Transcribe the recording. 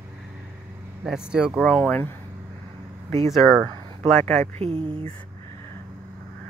That's still growing. These are black eyed peas.